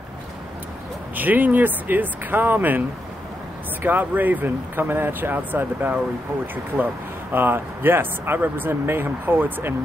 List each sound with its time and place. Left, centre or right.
1.1 s speech: right
3.8 s speech: right